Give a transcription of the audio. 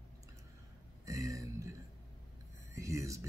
And he has been.